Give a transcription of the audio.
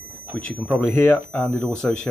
which you can probably hear, and it also